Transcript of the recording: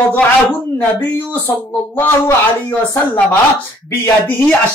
ওয়াদাআহু নবিয়্যু সাল্লাল্লাহু আলাইহি ওয়াসাল্লাম বিয়াদিহি।